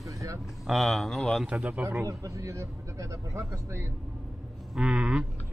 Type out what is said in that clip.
А, ну ладно, тогда попробуем. Какая-то пожарка стоит.